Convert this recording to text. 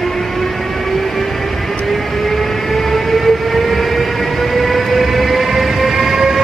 (no speech)